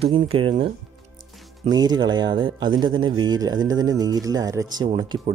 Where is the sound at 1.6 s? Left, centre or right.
Centre.